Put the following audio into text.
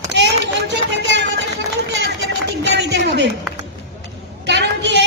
এই মঞ্চ থেকে আমাদের সকলকে আজকে প্রতিজ্ঞা নিতে হবে, কারণ কি?